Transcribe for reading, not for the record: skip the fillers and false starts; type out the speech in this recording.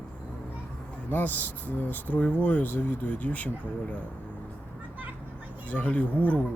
У нас строєвою завідує дівчинка Оля, взагалі гуру.